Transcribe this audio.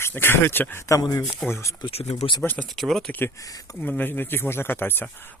Короче, там вони. Ой, господи, чуть не вбився. Бачите, у нас такі ворота, на яких можна кататися.